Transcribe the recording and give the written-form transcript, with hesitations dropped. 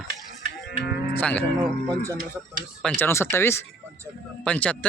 सांगा. 95 27. 95 27 75.